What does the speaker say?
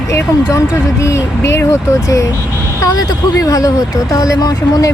এরকম যন্ত্র যদি বের হতো যে, তাহলে তো খুবই ভালো হতো। তাহলে মানুষের মনের।